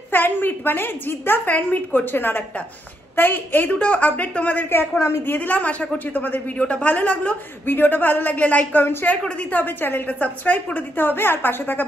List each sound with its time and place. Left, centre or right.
0.1 s a woman's voice: left
3.7 s a woman's voice: centre
4.9 s a woman's voice: left
5.2 s a woman's voice: left
8.8 s a woman's voice: left